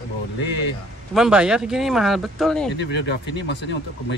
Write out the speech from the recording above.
Boleh. Cuman bayar segini mahal betul nih. Ini videografi ni maksudnya untuk.